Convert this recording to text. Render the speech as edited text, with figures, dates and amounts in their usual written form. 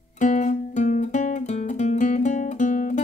(no speech)